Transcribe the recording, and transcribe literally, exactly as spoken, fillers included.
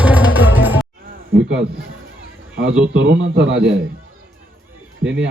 विकास हा जो तरुणांचा राजा आहे, त्यांनी.